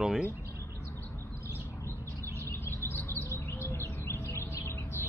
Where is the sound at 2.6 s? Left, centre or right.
Left.